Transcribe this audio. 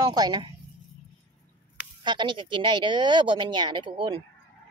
น้องข่อยนะ ผักอันนี้ก็กินได้เด้อ บ่แม่นหญ้าเด้อทุกคน